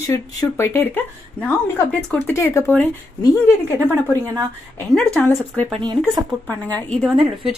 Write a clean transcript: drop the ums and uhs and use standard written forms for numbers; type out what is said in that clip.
Shoot போயிட்டே இருக்கு. நான் உங்களுக்கு அப்டேட்ஸ் கொடுத்துட்டே இருக்க போறேன். நீங்க எனக்கு என்ன பண்ண போறீங்கன்னா என்னோட சேனலை சப்ஸ்கிரைப் பண்ணி எனக்கு சப்போர்ட் பண்ணுங்க. இது வந்து என்னோட ஃபியூச்சர்.